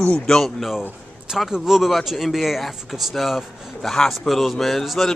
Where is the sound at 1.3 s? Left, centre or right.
Centre.